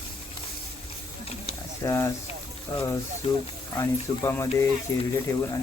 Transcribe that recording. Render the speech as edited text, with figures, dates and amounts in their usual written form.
अशा सूप आणि सुपामध्ये शेरडे ठेवून आणि.